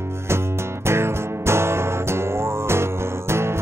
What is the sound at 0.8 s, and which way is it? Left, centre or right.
Music, right.